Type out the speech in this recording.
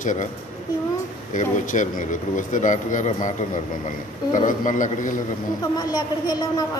వచ్చారా? ఇక్కడికి వచ్చారు మీరు. ఇక్కడికి వస్తే డాక్టర్ గారు మాట అన్నారు మిమ్మల్ని. తర్వాత మళ్ళీ ఎక్కడికి వెళ్ళారమ్మా? ఇంకా మళ్ళీ ఎక్కడికి వెళ్ళాము?